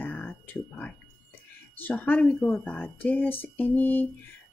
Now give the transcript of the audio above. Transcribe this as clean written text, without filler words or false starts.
At 2 pi. So how do we go about this? Any